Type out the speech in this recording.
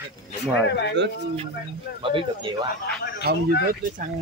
Đúng rồi. Mới biết được nhiều á. Không, YouTube cái xăng.